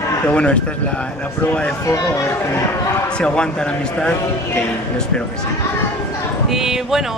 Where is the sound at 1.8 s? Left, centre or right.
Left.